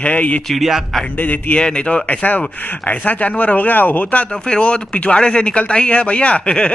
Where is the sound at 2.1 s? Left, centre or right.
Left.